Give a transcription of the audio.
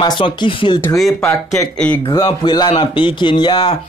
Enfòmasyon ki filtre pa kèk gran prela nan peyi Kenya.